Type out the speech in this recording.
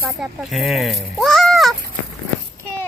맞아. 개. 와! 개.